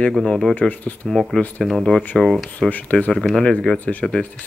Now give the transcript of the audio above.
Jeigu naudočiau šitus stūmoklius, tai naudočiau su šitais originaliais Gioce žiedais.